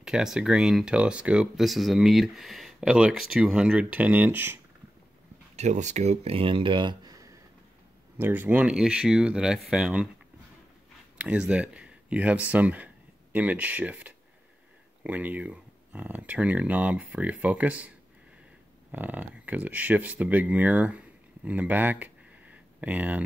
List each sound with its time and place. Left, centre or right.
0.0 s speech: centre
1.6 s speech: centre
3.9 s speech: right
6.8 s a sound: right
8.2 s speech: right
8.7 s speech: centre
11.1 s speech: centre